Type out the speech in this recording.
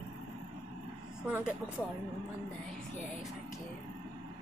When I get my phone on Monday. Yay, thank you.